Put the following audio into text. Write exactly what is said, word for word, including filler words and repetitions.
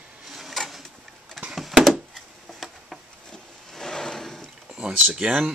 Once again,